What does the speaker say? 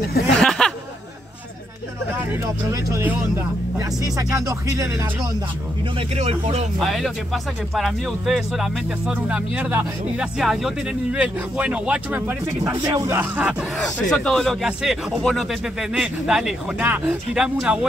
Gracias a Dios lo gano y lo aprovecho de onda. Y así sacando giles de la ronda. Y no me creo el poronga. A ver, lo que pasa es que para mí ustedes solamente son una mierda. Y gracias a Dios tienen nivel. Bueno, guacho, me parece que está en deuda. Eso es todo lo que hace. O vos no te entretenés. Dale, Joná, tirame una vuelta.